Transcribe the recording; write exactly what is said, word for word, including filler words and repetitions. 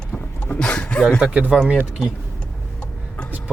Jak takie dwa mietki.